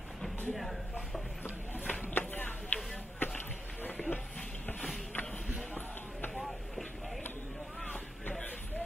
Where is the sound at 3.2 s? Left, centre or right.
Left.